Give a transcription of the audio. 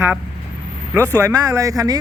ครับ รถสวยมากเลยคันนี้